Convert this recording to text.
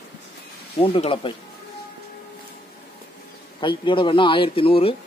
3 கலப்பை கைப்பிடியோட வேணா 1100.